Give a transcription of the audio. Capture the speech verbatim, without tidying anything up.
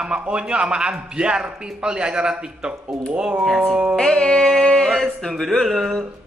Sama Onyo sama Ambyar People di acara TikTok Award. Eh, tunggu dulu.